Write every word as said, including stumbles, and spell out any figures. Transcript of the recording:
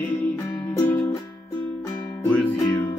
With you.